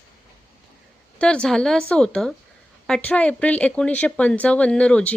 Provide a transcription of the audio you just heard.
तर झालं असं होतं, 18 एप्रिल 1955 रोजी.